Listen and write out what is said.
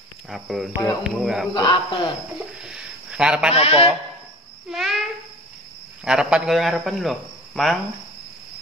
Apel ndokmu Kaya ngono kuwi kok apel. Apel. Ngarepan apa? Ma. Ngarepan kaya ngarepan lho. Mang.